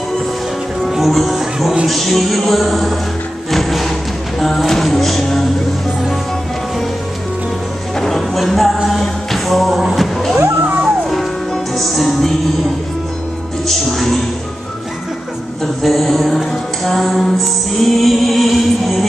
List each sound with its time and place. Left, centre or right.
0.8 s speech: centre
1.4 s a sound: centre
1.9 s music: centre
8.0 s music: centre
10.6 s music: right
11.1 s music: centre
13.7 s music: centre
15.6 s music: centre